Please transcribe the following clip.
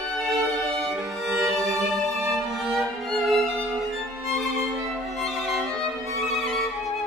(no speech)